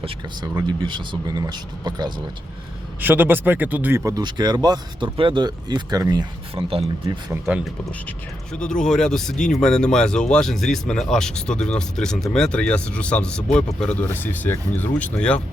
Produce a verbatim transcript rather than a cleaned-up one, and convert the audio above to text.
Все, вроді більше особи немає що тут показувати. Щодо безпеки, тут дві подушки airbag в торпедо і в кермі. Фронтальні, дві фронтальні подушечки. Щодо другого ряду сидінь, в мене немає зауважень. Зріст в мене аж сто дев'яносто три сантиметри. Я сиджу сам за собою, попереду розсівся, як мені зручно. Я